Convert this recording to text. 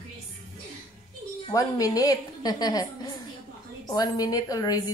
1 minute. 1 minute already.